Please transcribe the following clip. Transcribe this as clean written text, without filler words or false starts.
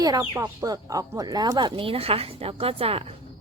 เราปอกเปลือกออกหมดแล้วแบบนี้นะคะ แล้วก็จะ